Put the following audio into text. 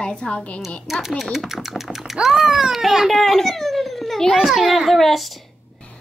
Guys hogging it, not me. Hey, I'm done. You guys can have the rest.